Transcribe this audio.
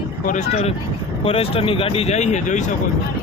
ફોરેસ્ટરની ગાડી જાય છે, જોઈ શકો છો.